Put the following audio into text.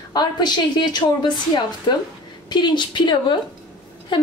Arpa şehriye çorbası yaptım. Pirinç pilavı.